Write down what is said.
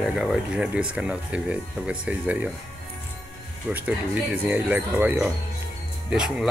Legal aí do Jandilson Canal TV aí pra vocês aí, ó. Gostou do videozinho aí legal aí, ó? Deixa um